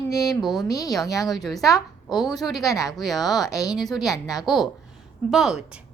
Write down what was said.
있는 모음이 영향을 줘서 O 소리가 나고요. A는 소리 안 나고 boat.